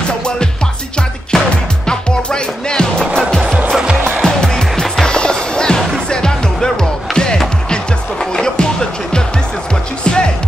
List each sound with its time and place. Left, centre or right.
1.3 s music: centre